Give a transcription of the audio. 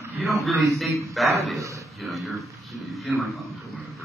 You don't really think badly of it. You're feeling like, oh, whatever.